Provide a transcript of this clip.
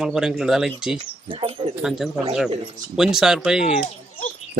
ಮಲ್ಪರ ಎಂಕ್ಲೆಡ ದಾಲ ಇಜ್ಜಿ ಅಂಚಂದ್ ಪಂದ್ 1000 ರೂಪಾಯಿ.